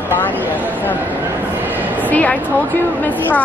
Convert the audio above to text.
Body of something. See, I told you Miss